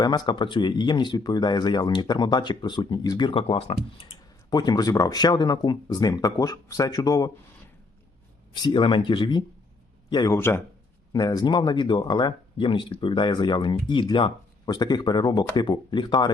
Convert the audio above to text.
БМС працює, і ємність відповідає заявленій, термодатчик присутній, і збірка класна. Потім розібрав ще один акум, з ним також все чудово. Всі елементи живі. Я його вже не знімав на відео, але ємність відповідає заявленій. І для ось таких переробок типу ліхтарик,